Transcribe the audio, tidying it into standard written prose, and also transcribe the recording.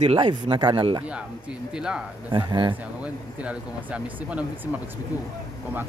Te live nan kanal la. Ya, m te la lè sa kòmanse a, konprann? M te la lè kòmanse a, men se pandan m viktim m ap eksplike w kòman.